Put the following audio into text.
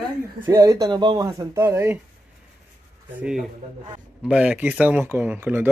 Sí, ahorita nos vamos a sentar ahí. Sí. Vaya, aquí estamos con los dos.